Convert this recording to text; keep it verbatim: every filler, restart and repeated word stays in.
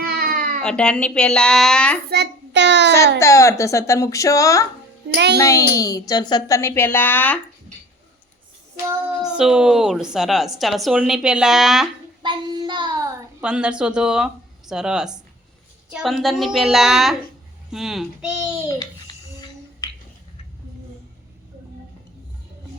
અઢારની પહેલા? સત્તર. સત્તર. તો સત્તર મૂકશો? નહીં. નહીં. ચલ, સત્તરની પહેલા? સોળ. સરસ. ચાલો, સોળની પહેલા? પંદર. પંદર શોધો. સરસ. પંદરની પહેલા? હમ. તેર.